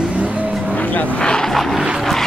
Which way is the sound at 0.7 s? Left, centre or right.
Left.